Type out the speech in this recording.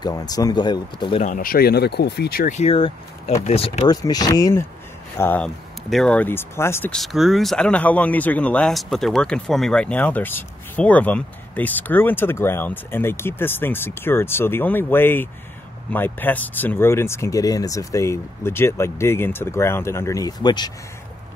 Going. So let me go ahead and put the lid on. I'll show you another cool feature here of this Earth Machine. There are these plastic screws. I don't know how long these are going to last, but they're working for me right now. There's four of them. They screw into the ground and they keep this thing secured. So the only way my pests and rodents can get in is if they legit like dig into the ground and underneath, which